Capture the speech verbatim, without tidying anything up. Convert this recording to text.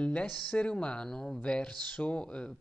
L'essere umano verso eh,